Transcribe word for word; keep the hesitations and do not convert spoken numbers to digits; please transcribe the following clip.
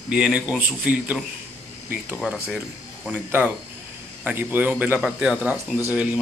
Viene con su filtro listo para ser conectado. Aquí podemos ver la parte de atrás donde se ve el imán.